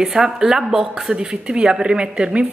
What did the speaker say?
La box di Fitvia per rimettermi in